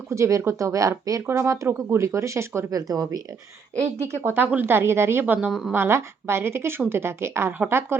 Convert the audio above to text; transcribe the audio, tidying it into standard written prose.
খুঁজে বের করতে হবে, আর বের করা মাত্র ওকে গুলি করে শেষ করে ফেলতে হবে। এইদিকে কথাগুলো দাঁড়িয়ে দাঁড়িয়ে বর্ণমালা বাইরে থেকে শুনতে থাকে। আর হঠাৎ করে।